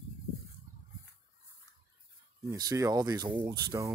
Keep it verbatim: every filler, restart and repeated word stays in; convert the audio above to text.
You can see all these old stones.